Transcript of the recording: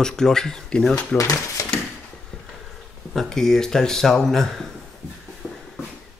Dos closets, tiene dos closets. Aquí está el sauna.